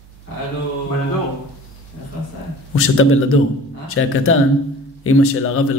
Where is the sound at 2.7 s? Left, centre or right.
Left.